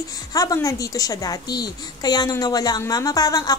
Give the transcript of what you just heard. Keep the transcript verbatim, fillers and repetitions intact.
habang nandito siya dati. Kaya nung nawala ang mama, parang ako